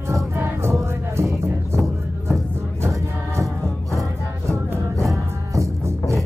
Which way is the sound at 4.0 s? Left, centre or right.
Right.